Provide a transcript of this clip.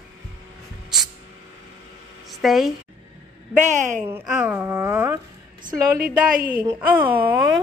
Stay. Bang! Aww. Slowly dying. Aww.